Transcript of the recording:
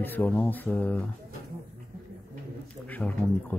Il se relance, chargement de micro.